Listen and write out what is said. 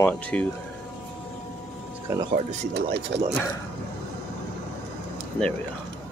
Want to. It's kind of hard to see the lights. Hold on. There we go.